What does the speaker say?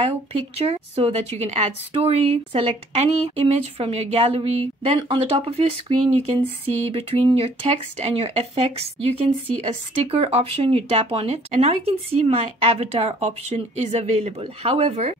Picture so that you can add story, select any image from your gallery. Then on the top of your screen, you can see between your text and your effects, you can see a sticker option. You tap on it and now you can see my avatar option is available. However,